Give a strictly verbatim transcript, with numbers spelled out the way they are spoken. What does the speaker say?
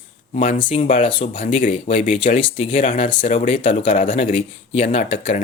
मानसिंग बाळासो भांदिगरे, वय बेचाळीस, तिघे राहणार सरवडे, तालुका राधानगरी यांना अटक करण्यात.